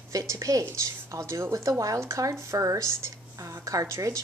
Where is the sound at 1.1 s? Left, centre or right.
Right.